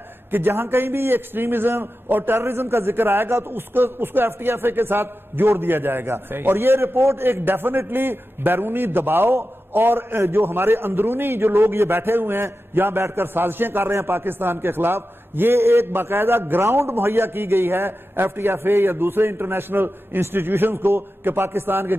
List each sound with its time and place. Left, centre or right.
0.3 s a man's voice: right